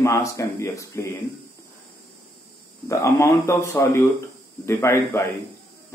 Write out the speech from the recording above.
Mass can be explained. The amount of solute divided by the